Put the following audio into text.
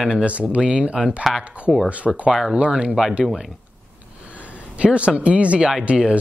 In this Lean Unpacked course require learning by doing. Here's some easy ideas.